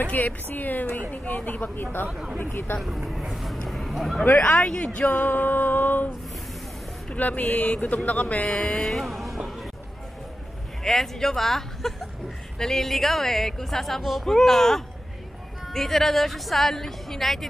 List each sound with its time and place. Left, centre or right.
0.0 s speech: left
2.8 s speech: centre
3.6 s a sound: centre
4.4 s speech: left
7.2 s speech: left
8.5 s a woman's voice: centre
9.0 s music: centre
10.8 s a woman's voice: centre